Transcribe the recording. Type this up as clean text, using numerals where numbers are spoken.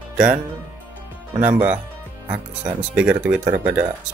Dan menambah aksen speaker tweeter pada.